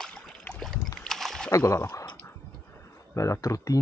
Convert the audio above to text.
Eccola là. Bella trottina.